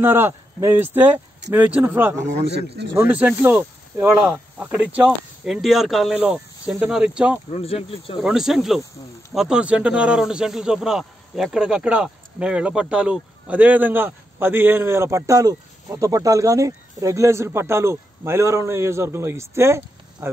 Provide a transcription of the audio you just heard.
మేము ఇస్తే మేము ఇచ్చిన 2 సెంట్లు ఇవాళ అక్కడ ఇచ్చాం. ఎన్టీఆర్ కాలనీలో సెంటున్నర ఇచ్చాం. 2 సెంట్లు మొత్తం సెంటున్నర 2 సెంట్లు చొప్పున ఎక్కడికక్కడ మేము ఇళ్ల పట్టాలు, అదేవిధంగా 15,000 పట్టాలు కొత్త పట్టాలు కానీ రెగ్యులైజ్డ్ పట్టాలు మైలవరం నియోజకవర్గంలో ఇస్తే.